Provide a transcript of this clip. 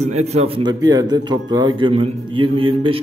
Etrafında bir yerde toprağa gömün. 20-25